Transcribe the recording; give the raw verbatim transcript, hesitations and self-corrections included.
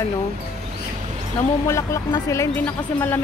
Ano, namumulaklak na sila, hindi na kasi malamig.